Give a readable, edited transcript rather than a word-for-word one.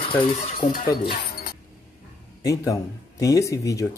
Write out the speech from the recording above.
Para este computador. Então, tem esse vídeo aqui.